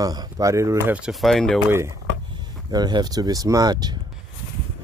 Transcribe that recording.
But it will have to find a way. You'll have to be smart.